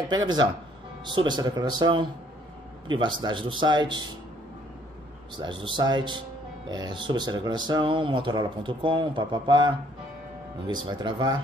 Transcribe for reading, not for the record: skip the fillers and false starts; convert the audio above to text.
Pega a visão. Sobre essa declaração, privacidade do site, sobre essa declaração, motorola.com, papapá. Vamos ver se vai travar.